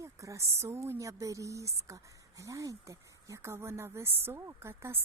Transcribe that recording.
Красуня берізка. Гляньте, яка вона висока та.